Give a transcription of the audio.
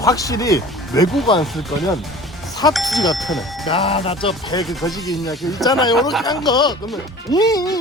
확실히 외국어 안 쓸 거면 사투리가 편해. 야, 나 저 배 그 거시기 있냐, 그 있잖아, 요렇게 한 거. 그러면.